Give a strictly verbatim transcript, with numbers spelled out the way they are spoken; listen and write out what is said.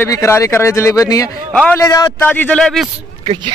जलेबी करारी करारी जलेबी नहीं है, आओ ले जाओ ताजी जलेबी।